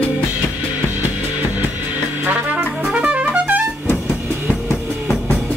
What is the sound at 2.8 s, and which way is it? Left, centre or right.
Trumpet, centre.